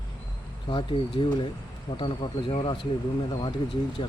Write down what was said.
వాటి జీవులే, కోటాను కోట్ల జీవరాశులు ఈ భూమి మీద వాటికి జీవించే.